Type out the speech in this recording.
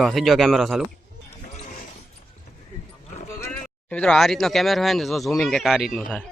થઈ ગયો કેમેરો ચાલુ. મિત્રો, આ રીતનો કેમેરો હોય ને, તો ઝૂમિંગ કંઈક આ રીતનું થાય.